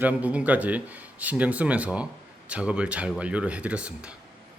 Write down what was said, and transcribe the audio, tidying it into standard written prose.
부분까지 신경 쓰면서 작업을 잘 완료를 해드렸습니다.